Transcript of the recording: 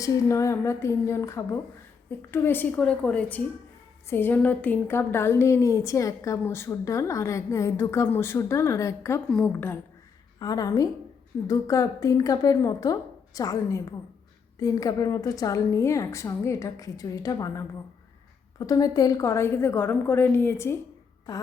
নয়, আমরা তিনজন খাবো, একটু বেশি করে করেছি, সেই জন্য 3 কাপ ডাল নিয়ে নিয়েছি। 1 কাপ মুসুর ডাল আর 2 কাপ মুসুর ডাল আর 1 কাপ মুগ ডাল। আর আমি 2 কাপ 3 কাপের মতো চাল নেব। 3 কাপের মতো চাল নিয়ে একসঙ্গে এটা খিচুড়িটা বানাবো। প্রথমে তেল কড়াইতে গরম করে নিয়েছি।